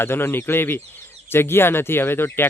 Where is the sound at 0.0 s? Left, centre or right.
Left.